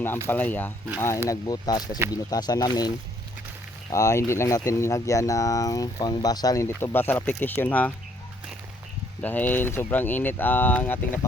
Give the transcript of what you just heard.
Na ampalaya ay nagbutas kasi binutasan namin. Hindi lang natin nilagyan ng pangbasal, hindi to basal application ha. Dahil sobrang init ang ating.